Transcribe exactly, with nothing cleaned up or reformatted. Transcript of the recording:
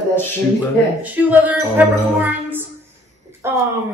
Shoe leather? Shoe leather, Oh, peppercorns. Um.